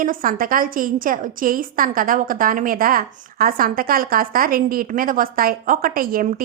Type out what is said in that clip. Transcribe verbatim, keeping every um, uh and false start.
సంతకాలు చేయించ చేయిస్తాను కదా ఒక దాని మీద, ఆ సంతకాలు కాస్త రెండింటి మీద వస్తాయి. ఒకటి ఎంటీ.